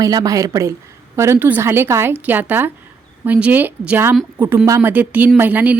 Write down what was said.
महिला बाहेर पडेल. परंतु झाले काय की आता म्हणजे ज्या कुटुंबामध्ये तीन महिलांनी.